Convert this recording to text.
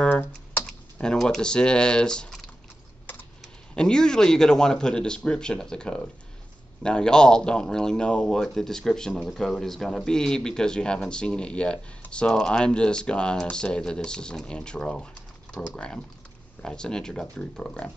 And then what this is. And usually you're going to want to put a description of the code. Now, y'all don't really know what the description of the code is going to be because you haven't seen it yet. So I'm just going to say that this is an intro program, right? It's an introductory program.